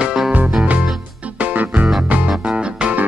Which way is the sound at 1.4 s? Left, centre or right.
Right.